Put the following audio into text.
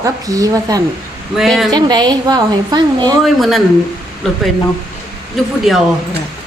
กับผีว่าซั่น แม่น เป็นจังใดเว้าให้ฟังแหน่ โอ้ยมื้อนั้นรถไปเนาะอยู่ผู้เดียว